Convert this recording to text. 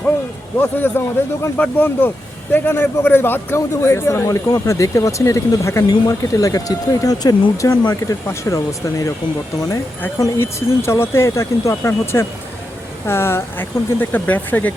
Loss হয়ে যাচ্ছে আমাদের, দোকানপাট বন্ধ, টাকা নাই পকেটে, ভাত খাবো তো। আসসালামু আলাইকুম। আপনারা দেখতে পাচ্ছেন এটা কিন্তু ঢাকা নিউ মার্কেট এলাকার চিত্র। এটা হচ্ছে নূরজাহান মার্কেটের পাশের অবস্থান এরকম বর্তমানে। এখন ঈদ সিজন চলাতে এটা কিন্তু আপনার হচ্ছে এখন কিন্তু একটা ব্যবসায়িক।